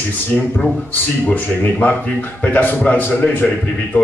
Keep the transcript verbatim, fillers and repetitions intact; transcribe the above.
Și simplu, sigur și enigmatic, pe deasupra înțelegerii privitoare.